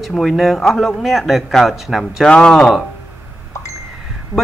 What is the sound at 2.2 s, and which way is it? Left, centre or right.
Speech, centre.